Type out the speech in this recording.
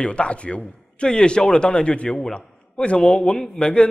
有大觉悟，罪业消了，当然就觉悟了。为什么我们每个人？